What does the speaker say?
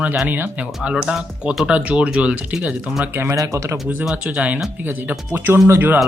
জানি না। দেখো আলোটা কতটা জোর জ্বলছে, ঠিক আছে? তোমরা ক্যামেরায় কতটা বুঝতে পারছো জানি না, ঠিক আছে? এটা প্রচণ্ড জোর আলো।